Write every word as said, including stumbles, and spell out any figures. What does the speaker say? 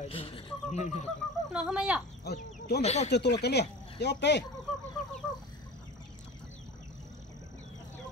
Nó không ai à? Ờ, chỗ này có chơi tôi là cái này, yo bê.